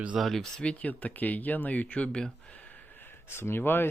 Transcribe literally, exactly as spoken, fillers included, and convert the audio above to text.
Взагалі в світі таке є на Ютубі. Сумніваюсь.